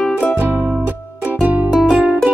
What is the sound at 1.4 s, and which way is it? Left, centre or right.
Music, right.